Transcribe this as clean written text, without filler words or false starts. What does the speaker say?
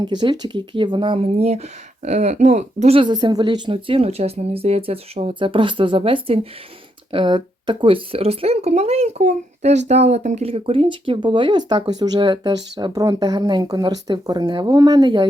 Живчик, який вона мені ну, дуже за символічну ціну, чесно, мені здається, що це просто за безцінь. Таку ось рослинку маленьку теж дала, там кілька корінчиків було. І ось так ось уже теж Бронте гарненько наростив кореневу у мене. Я